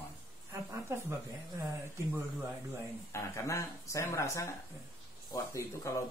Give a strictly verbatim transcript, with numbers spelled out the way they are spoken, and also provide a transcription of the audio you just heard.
Apa, apa sebabnya uh, timbul dua dua ini? Nah, karena saya merasa waktu itu kalau.